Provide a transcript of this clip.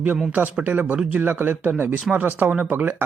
મુમતાઝ પટેલે ભરૂચ જિલ્લા કલેક્ટરને બિસ્માર રસ્તાઓને પગલે.